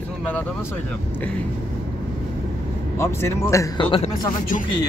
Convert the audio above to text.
Oğlum ben adama söylüyorum. Abi senin bu koltuk mesafen çok iyi.